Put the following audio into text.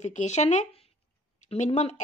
है। मिनिमम।